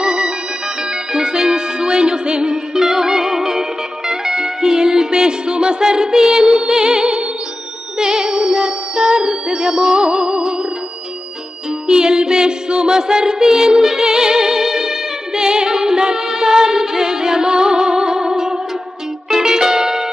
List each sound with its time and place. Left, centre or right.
0.0 s music: right
2.7 s music: centre
11.9 s music: right